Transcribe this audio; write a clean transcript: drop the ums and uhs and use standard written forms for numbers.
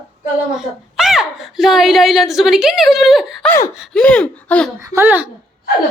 কালা মাথা। লা ইলাহা ইল্লা আনতা সুবহানাকা ইন্নী কুনতু মিনাজ। আল্লাহ আল্লাহ।